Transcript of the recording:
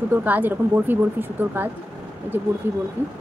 সুতোর কাজ, এরকম বরফি বরফি সুতোর কাজ, এই যে বরফি বরফি।